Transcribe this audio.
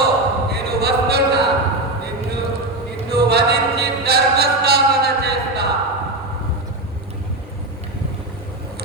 నేను వస్తున్నా, నిన్ను వధించి ధర్మస్థాపన చేస్తా.